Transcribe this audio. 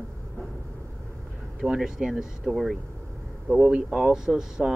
To understand the story. But what we also saw